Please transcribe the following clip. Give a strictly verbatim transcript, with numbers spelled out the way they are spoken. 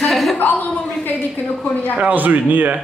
Er zijn ook andere mogelijkheden, je kunt ook gewoon een jaar... Ja, anders doe je het niet, hè.